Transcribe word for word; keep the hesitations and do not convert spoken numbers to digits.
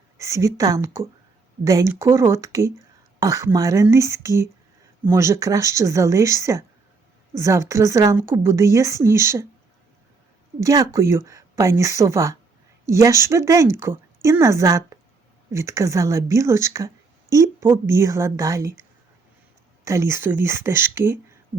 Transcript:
Світанку, день короткий, а хмари низькі. Може, краще залишся? Завтра зранку буде ясніше. Дякую, пані сова. Я швиденько і назад, відказала білочка і побігла далі. Та лісові стежки.